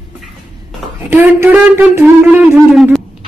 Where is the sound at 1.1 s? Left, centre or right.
Centre.